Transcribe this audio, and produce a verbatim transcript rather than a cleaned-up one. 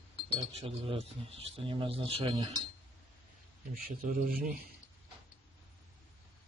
Tak czy odwrotnie, czy to nie ma znaczenia. Czym się to różni?